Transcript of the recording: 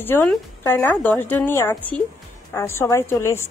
জন প্রায় না 10 জনই আছি, আর সবাই চলে।